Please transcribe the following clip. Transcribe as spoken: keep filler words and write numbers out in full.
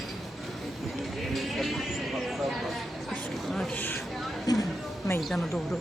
Üsküdar meydana doğru.